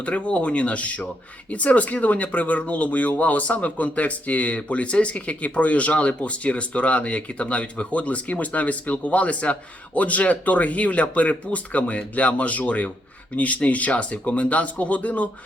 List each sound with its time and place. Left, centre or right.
0.0 s speech: left